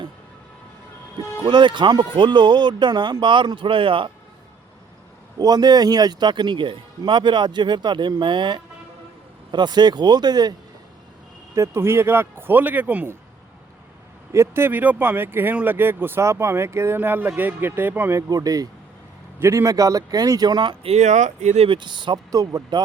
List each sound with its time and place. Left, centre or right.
1.5 s speech: right
5.4 s speech: right
11.5 s speech: right
14.3 s speech: right
18.1 s speech: right
19.4 s a man's voice: right
19.6 s speech: right
21.7 s speech: right
22.3 s speech: right